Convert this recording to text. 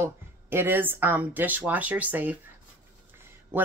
It is dishwasher safe. What